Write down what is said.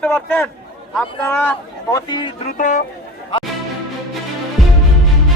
পারছেন? আপনারা অতি দ্রুত।